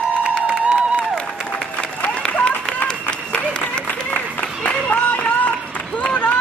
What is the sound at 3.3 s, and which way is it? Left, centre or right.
Applause, centre.